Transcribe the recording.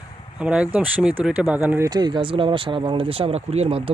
আমরা একদম সীমিত রেটে, বাগানের রেটে এই গাছগুলো আমরা সারা বাংলাদেশে আমরা কুরিয়ার মাধ্যমে।